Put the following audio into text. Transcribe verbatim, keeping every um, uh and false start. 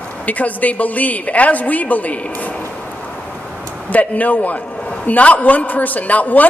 Because they believe, as we believe, that no one, not one person, not one